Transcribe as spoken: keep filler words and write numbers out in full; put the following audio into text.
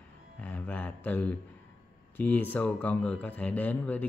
À, và từ Chúa Giêsu con người có thể đến với Đức.